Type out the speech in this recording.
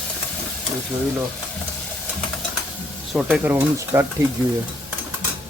તો જોઈ લો, સોટે કરવાનું સ્ટાર્ટ થઈ ગયું છે.